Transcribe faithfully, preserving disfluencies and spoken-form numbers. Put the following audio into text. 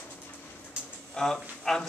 Uh, and